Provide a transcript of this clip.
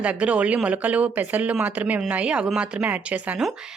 దగ్గర ఓన్లీ మొలకలు, పెసర్లు మాత్రమే ఉన్నాయి, అవి మాత్రమే యాడ్ చేశాను.